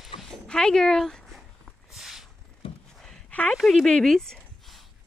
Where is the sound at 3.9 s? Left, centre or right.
Centre.